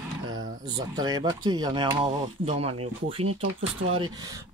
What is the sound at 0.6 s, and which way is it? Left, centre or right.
Speech, centre.